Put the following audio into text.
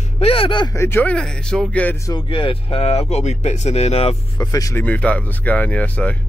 But yeah, no, enjoying it. It's all good, it's all good. I've got all my bits in here now. I've officially moved out of the Scania, so.